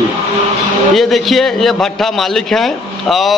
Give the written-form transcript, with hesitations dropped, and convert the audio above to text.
ये देखिए, ये भट्ठा मालिक हैं और।